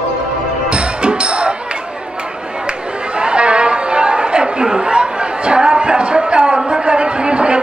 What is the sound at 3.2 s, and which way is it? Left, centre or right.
Chatter, right.